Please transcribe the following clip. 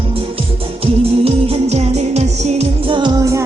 마티니 한 잔을 마시는 거야.